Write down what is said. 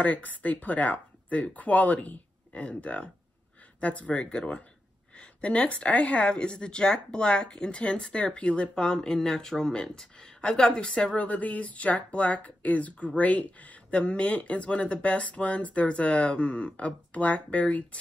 Products they put out, the quality, and that's a very good one. The next I have is the Jack Black Intense Therapy Lip Balm in Natural Mint. I've gone through several of these. Jack Black is great. The mint is one of the best ones. There's a blackberry